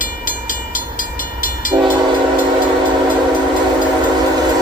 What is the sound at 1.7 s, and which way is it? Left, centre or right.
Train, centre.